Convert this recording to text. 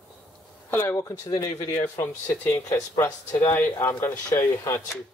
Hello, welcome to the new video from City Ink Express. Today I'm going to show you how to